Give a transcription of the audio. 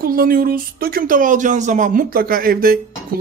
Kullanıyoruz. Döküm tava alacağınız zaman mutlaka evde